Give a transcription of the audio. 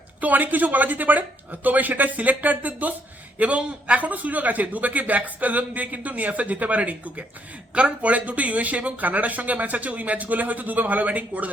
তো অনেক কিছু বলা যেতে পারে, তবে সেটা সিলেক্টারদের দোষ এবং এখনো সুযোগ আছে দুবেকে ব্যাকস্প্যাজম দিয়ে কিন্তু নিয়ে আসা যেতে পারে রিঙ্কুকে, কারণ পরের দুটো ইউএসএ এবং কানাডার সঙ্গে ম্যাচ আছে, ওই ম্যাচগুলো হয়তো দুবে ভালো ব্যাটিং করে।